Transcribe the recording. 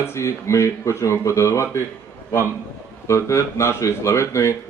Ми хочемо подарувати вам портрет нашої славетної.